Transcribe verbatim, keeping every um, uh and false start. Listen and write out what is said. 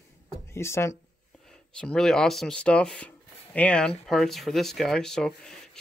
He sent some really awesome stuff and parts for this guy. So.